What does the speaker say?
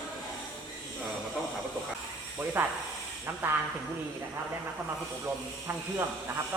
มันต้องหาประสบการณ์ บริษัทน้ำตาลสิงห์บุรีนะครับ ได้มาเข้ามาฝึกอบรมช่างเชื่อมนะครับ